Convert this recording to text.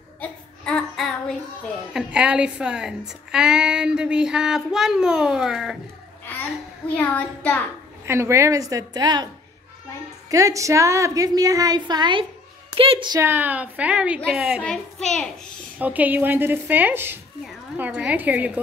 It's an elephant. An elephant. And we have one more. And we have a duck. And where is the duck? Right. Good job. Give me a high five. Good job. Very good. Let's try fish. Okay, you want to do the fish? Yeah. All right, here you go.